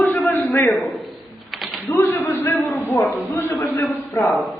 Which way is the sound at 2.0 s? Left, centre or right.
Left.